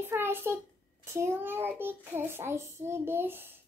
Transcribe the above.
Before I say two melody, because I see this.